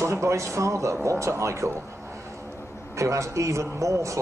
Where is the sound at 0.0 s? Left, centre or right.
Right.